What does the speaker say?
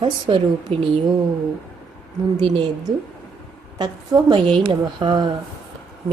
ಸ್ವರೂಪಿಣಿಯು. ಮುಂದಿನೆಯದು ತತ್ವಮಯೈ ನಮಃ.